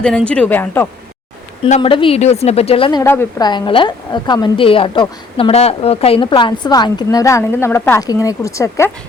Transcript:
15 രൂപയാണ് കേട്ടോ. നമ്മുടെ വീഡിയോസിനെ പറ്റിയുള്ള നിങ്ങളുടെ അഭിപ്രായങ്ങൾ കമൻറ്റ് ചെയ്യുക കേട്ടോ. നമ്മുടെ കയ്യിൽ നിന്ന് പ്ലാന്റ്സ് വാങ്ങിക്കുന്നവരാണെങ്കിൽ നമ്മുടെ പാക്കിങ്ങിനെ കുറിച്ചൊക്കെ.